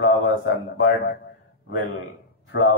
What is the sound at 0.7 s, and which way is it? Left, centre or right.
Speech, left.